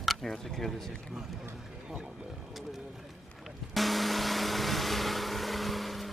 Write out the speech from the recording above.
Here, I'll take care of this. Come on, take care of this. Oh my God.